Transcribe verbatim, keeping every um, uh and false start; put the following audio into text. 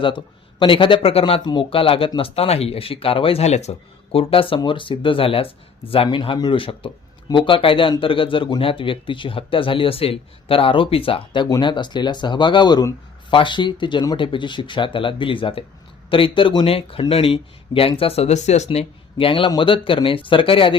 जातो. पण एखाद्या प्रकरणात मोका लागत नसतानाही अशी कारवाई झाल्याचं कोर्टासमोर सिद्ध झाल्यास जामीन हा मिळू शकतो. मोका कायद्याअंतर्गत जर गुन्ह्यात व्यक्तीची हत्या झाली असेल तर आरोपीचा त्या गुन्ह्यात असलेल्या सहभागावरून फाशी ते जन्मठेपेची शिक्षा त्याला दिली जाते. तर इतर गुन्हे, खंडणी, गँगचा सदस्य असणे, गँगला मदत करणे, सरकारी अधिकारी.